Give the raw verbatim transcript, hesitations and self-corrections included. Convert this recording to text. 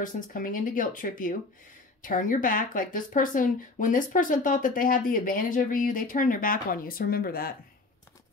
Person's coming in to guilt trip you. Turn your back. Like this person, when this person thought that they had the advantage over you, they turned their back on you. So remember that.